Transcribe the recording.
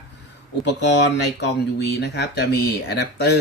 อุปกรณ์ในกล่อง UV นะครับ จะมีอะแดปเตอ